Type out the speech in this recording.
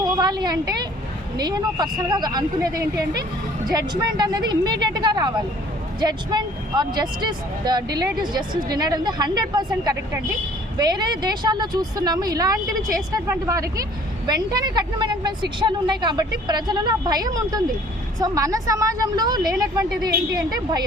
పోవాలి అంటే నేను పర్సనల్గా అనుకునేది ఏంటి అంటే జడ్జ్మెంట్ అనేది ఇమ్మీడియట్గా రావాలి. Judgement or justice delayed is justice denied అనేది 100% కరెక్ట్ అండి. వేరే దేశాల్లో చూస్తున్నాము, ఇలాంటివి చేసినటువంటి వారికి వెంటనే కఠినమైనటువంటి శిక్షలు ఉన్నాయి కాబట్టి ప్రజలలో ఆ భయం ఉంటుంది. సో మన సమాజంలో లేనటువంటిది ఏంటి అంటే భయం.